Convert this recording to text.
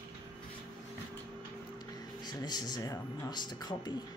So this is our master copy.